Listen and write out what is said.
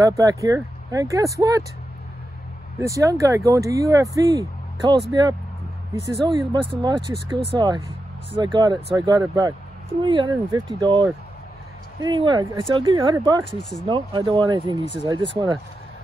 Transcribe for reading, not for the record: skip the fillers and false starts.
Out back here, and guess what? This young guy going to UFV calls me up. He says, oh, you must have lost your skill saw. He says, I got it. So I got it back. $350. Anyway, I said, I'll give you $100. He says, no, I don't want anything. He says, I just want to